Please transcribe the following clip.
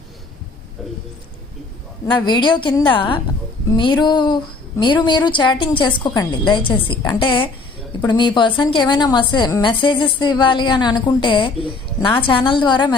నా వీడియో కింద మీరు మీరు మీరు చాటింగ్ చేసుకోకండి దయచేసి. అంటే ఇప్పుడు మీ పర్సన్కి ఏమైనా మెసేజెస్ ఇవ్వాలి అని అనుకుంటే నా ఛానల్ ద్వారా.